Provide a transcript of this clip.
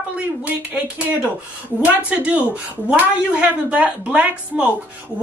Properly wick a candle, what to do, why you having black smoke,